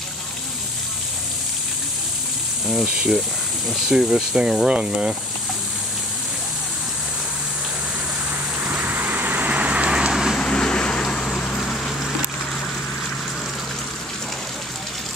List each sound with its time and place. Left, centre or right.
2.7 s speech: right
8.6 s vehicle: right
10.4 s vehicle: centre